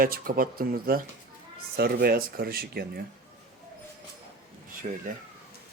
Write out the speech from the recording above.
Açıp kapattığımızda sarı beyaz karışık yanıyor. Şöyle.